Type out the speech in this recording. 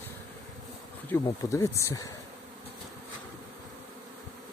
Хотів би подивитися.